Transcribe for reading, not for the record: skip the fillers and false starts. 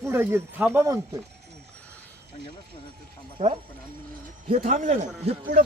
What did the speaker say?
पुढे गेले, थांबा म्हणतोय. हा? हे थांबले नाही, हे पुढे.